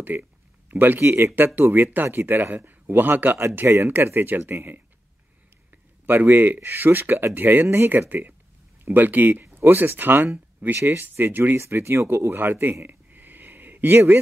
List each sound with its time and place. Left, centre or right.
0.2 s a sound: right
1.0 s speech: right
1.3 s speech: right
3.6 s speech: right
3.9 s speech: right
5.7 s a sound: right
6.3 s speech: right
7.6 s speech: right
8.0 s speech: right
12.8 s a sound: right